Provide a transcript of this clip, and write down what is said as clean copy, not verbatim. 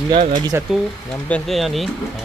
Tinggal lagi satu yang best dia yang ni.